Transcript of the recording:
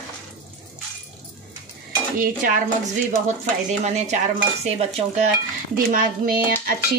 ये चार मगज़ भी बहुत फ़ायदेमंद है। चार मगज़ से बच्चों का दिमाग में अच्छी।